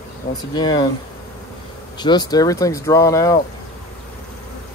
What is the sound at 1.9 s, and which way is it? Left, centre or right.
Speech, centre.